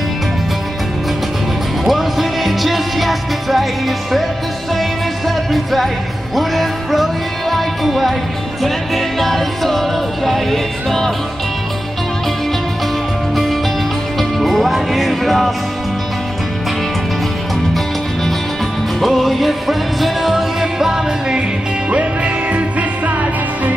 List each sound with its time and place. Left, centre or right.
1.9 s music: centre
5.5 s music: centre
14.4 s music: centre
18.9 s music: centre
21.9 s music: right